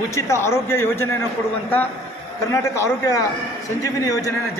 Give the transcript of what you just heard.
ಉಚಿತ ಆರೋಗ್ಯ ಯೋಜನೆಯನ್ನು ಕೊಡುವಂಥ ಕರ್ನಾಟಕ ಆರೋಗ್ಯ ಸಂಜೀವಿನಿ ಯೋಜನೆಯನ್ನು.